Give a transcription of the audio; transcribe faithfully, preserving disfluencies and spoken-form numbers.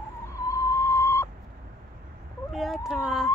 Bertha.